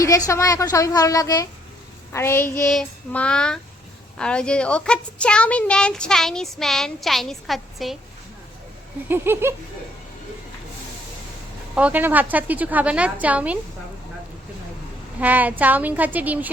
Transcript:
ঈদের সময় এখন সবই ভালো লাগে। আর এই যে মা, আর ওই যে ও খাচ্ছে chowmein man, Chinese man, Chinese খাচ্ছে। ও ওখানে ভাত সাত কিছু খাবে না, চাউমিন। হ্যাঁ, চাউমিন খাচ্ছে, ডিম।